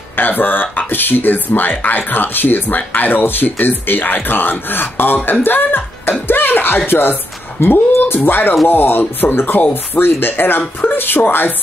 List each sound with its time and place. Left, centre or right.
0.1 s speech: left